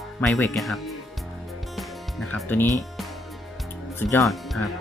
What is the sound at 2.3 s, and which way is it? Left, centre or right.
Speech, centre.